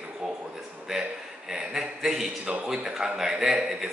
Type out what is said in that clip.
方法ですので、ぜひ一度こういった考えでデ